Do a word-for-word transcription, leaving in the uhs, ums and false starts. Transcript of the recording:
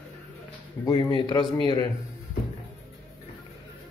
Буй имеет размеры.